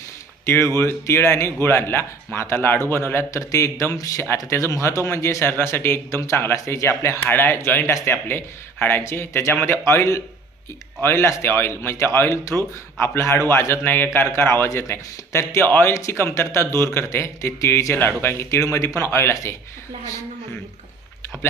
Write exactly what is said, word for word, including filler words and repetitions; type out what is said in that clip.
तीळ गुळ, तीळ आणि गुळ आणला. मग आता लाडू बनवल्यात तर ते एकदम श आता त्याचं महत्त्व म्हणजे शरीरासाठी एकदम चांगलं असते. जे आपले हाडा जॉईंट असते आपले हाडांचे, त्याच्यामध्ये ऑइल ऑइल असते. ऑइल म्हणजे त्या ऑइल थ्रू आपलं हाड वाजत नाही, कार कार आवाज येत नाही. तर ते ऑइलची कमतरता दूर करते ते तिळीचे लाडू, कारण की तिळमध्ये पण ऑइल असते. आपल्या हाडांना मजबूत करतो. आपल्या.